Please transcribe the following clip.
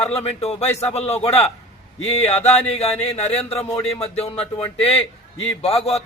Parliament ఉభయ సభల్లో కూడా ఈ అదానీ గాని నరేంద్ర మోడీ మధ్య ఉన్నటువంటి ఈ భాగోత్త.